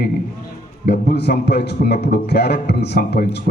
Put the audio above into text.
డబ్బులు సంపాదించుకున్నప్పుడు క్యారెక్టర్ని సంపాదించుకో.